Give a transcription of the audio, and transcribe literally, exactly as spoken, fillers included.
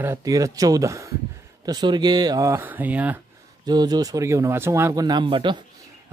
तेह्र चौध त स्वर्गीय यहाँ जो जो स्वर्गीय हुनुभएको छ उहाँहरूको नामबाट।